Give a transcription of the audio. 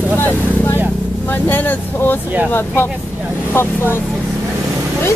My nana's awesome and my pop's awesome.